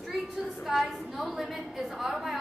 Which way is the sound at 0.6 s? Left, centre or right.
Centre.